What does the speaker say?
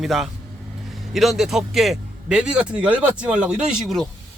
이런데 덮개 내비 같은 거 열받지 말라고 이런 식으로.